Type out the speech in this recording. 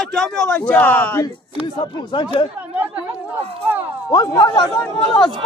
Kanjani? Sisaphuza nje.